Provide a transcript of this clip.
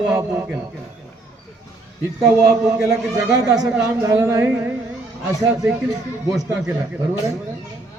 उहापोह केला, इतका उहापोह केला की जगात असं काम झालं नाही अशा देखील घोषणा केल्या. बरोबर आहे.